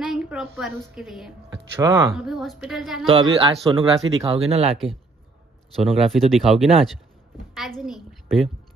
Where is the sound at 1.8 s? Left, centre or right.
Centre.